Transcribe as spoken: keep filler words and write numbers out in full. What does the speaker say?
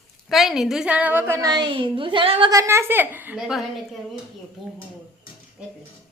કઈ નહીં, દુસાણા વગરના અહીં દુસાણા વગરના છે. મેં એને ઘેર મૂક્યું ભીંગું એટલે.